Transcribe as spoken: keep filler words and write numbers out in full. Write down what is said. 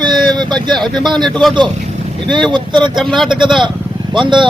ಬಗ್ಗೆ ಅಭಿಮಾನ ಇಟ್ಕೊಂಡು ಇಡೀ ಉತ್ತರ ಕರ್ನಾಟಕದ ಒಂದು.